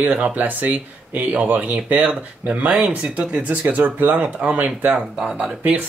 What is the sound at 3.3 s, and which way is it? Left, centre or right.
Speech, right.